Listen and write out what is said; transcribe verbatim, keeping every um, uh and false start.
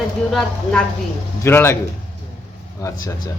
জোড়া লাগবে। জোড়া লাগবে। আচ্ছা আচ্ছা।